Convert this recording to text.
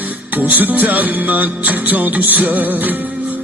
Pose ta main tout en douceur.